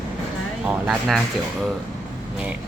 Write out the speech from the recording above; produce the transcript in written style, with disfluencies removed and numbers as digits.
อ๋อราดหน้าเสี่ยวเออแงะ